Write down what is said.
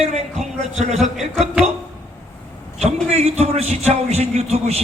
Congratulation welcome to 전국의 유튜브를 시청하고 계신 유튜브.